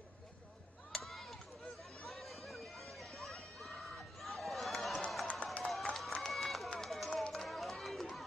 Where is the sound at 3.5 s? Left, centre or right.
Centre.